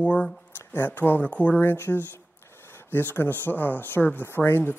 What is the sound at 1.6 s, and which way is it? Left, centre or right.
Speech, left.